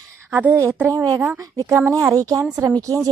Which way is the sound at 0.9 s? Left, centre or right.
Right.